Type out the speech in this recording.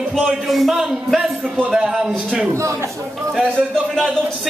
Employed young men could put their hands to. Yes, there's nothing I'd love to see.